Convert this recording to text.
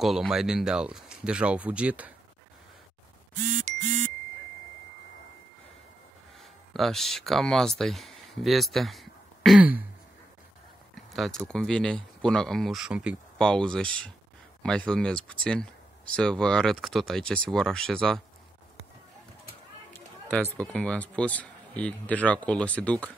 Acolo mai din deal deja au fugit. Da, și cam asta e vestea. Uitați-l cum vine. Pun acum și un pic pauză și mai filmez puțin să vă arăt că tot aici se vor așeza. Uitați, după cum v-am spus, ei deja acolo se duc.